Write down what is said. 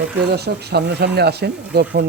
প্রিয় দর্শক, সামনাসামনি আসেন অথবা ফোন।